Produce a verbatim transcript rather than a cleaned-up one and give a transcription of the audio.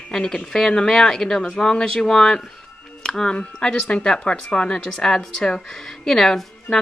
And you can fan them out. You can do them as long as you want. Um, I just think that part's fun. It just adds to, you know, not